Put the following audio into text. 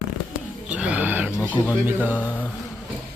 잘 먹고 갑니다.